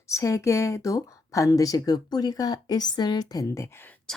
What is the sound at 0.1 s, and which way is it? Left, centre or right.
A woman's voice, left.